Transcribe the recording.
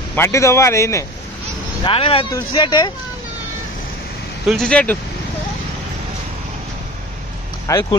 మట్టి తవ్వాలి ఈయనే. కానీ మరి తులసి చెట్టు, తులసి చెట్టు అది.